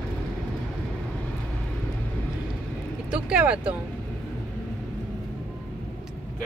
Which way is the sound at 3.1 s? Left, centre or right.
Centre.